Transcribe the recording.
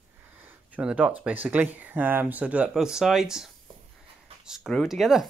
Showing the dots basically. So do that both sides, screw it together.